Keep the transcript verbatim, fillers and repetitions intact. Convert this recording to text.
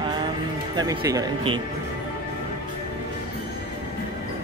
Um, let me see. Thank you.